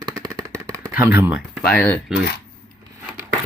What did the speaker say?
ทำทำไม ไปเลยลุย